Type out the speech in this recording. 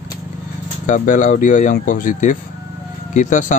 Kabel audio yang positif kita